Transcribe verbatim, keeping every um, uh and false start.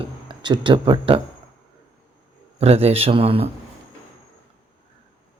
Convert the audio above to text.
ചുറ്റപ്പെട്ട പ്രദേശമാണ്.